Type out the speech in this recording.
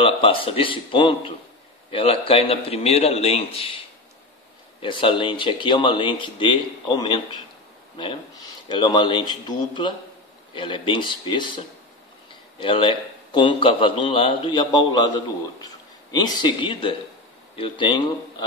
Ela passa desse ponto, ela cai na primeira lente. Essa lente aqui é uma lente de aumento, né? Ela é uma lente dupla, ela é bem espessa, ela é côncava de um lado e abaulada do outro. Em seguida, eu tenho